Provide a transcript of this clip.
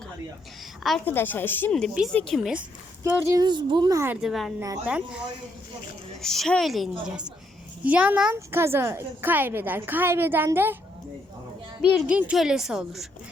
Arkadaşlar, şimdi biz ikimiz gördüğünüz bu merdivenlerden şöyle ineceğiz. Yanan kaybeder. Kaybeden de bir gün kölesi olur.